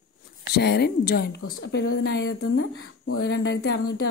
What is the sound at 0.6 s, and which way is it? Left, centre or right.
Speech, left.